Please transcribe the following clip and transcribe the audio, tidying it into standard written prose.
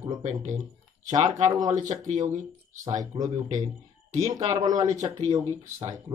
Cyclopentane, 4 carbon वाले चक्रीय यौगिक साइक्लोब्यूटेन, 3 कार्बन वाले चक्रीय यौगिक साइक्लो।